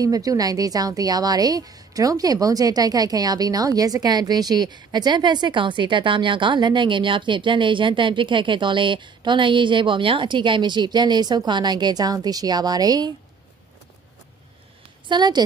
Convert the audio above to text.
မပြုနိုင်သေးကြောင်းသိရပါတယ်။ ဒရုန်းဖြင့်ဘုံကျဲတိုက်ခိုက်ခံရပြီးနောက် ရဲစခန်းအတွင်းရှိအကြမ်းဖက်စစ်ကောင်စီတပ်သားများက လက်နက်ငယ်များဖြင့်ပြန်လည်ရန်တမ်းပစ်ခတ်ခဲ့တော်လဲ တော်လှန်ရေးရဲဘော်များအထိအခိုက်မရှိပြန်လည်ဆုတ်ခွာနိုင်ခဲ့ကြောင်းသိရှိရပါတယ်။ ဆက်လက်